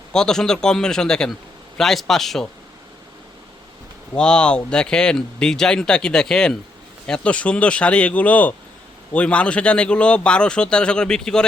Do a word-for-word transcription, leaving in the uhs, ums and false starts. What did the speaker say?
কত সুন্দর কম্বিনেশন দেখেন, প্রাইস পাঁচশো। ওয়াও, দেখেন ডিজাইনটা কি দেখেন, এত সুন্দর শাড়ি এগুলো। ওই মানুষে যান এগুলো বারোশো তেরোশো করে বিক্রি করে।